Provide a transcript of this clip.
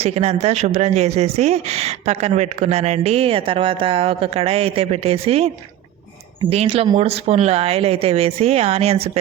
Chicken అంతా శుభ్రం చేసేసి పక్కన పెట్టుకున్నానండి. ఆ తర్వాత ఒక కడాయి అయితే పెట్టేసి దీంట్లో 3 స్పూన్ల ఆయిల్ అయితే వేసి ఆనియన్స్.